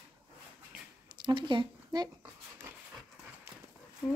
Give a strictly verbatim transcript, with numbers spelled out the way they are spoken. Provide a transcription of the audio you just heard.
Off you go. No.